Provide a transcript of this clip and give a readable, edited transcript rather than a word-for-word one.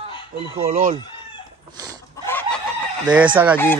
El color de esa gallina.